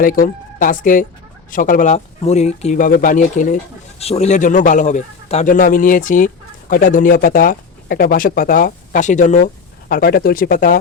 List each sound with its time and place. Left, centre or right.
0.0 s speech: left